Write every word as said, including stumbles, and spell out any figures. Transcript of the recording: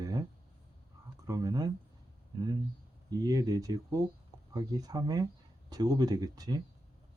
아, 그러면은 얘는 이의 네 제곱 곱하기 삼의 제곱이 되겠지.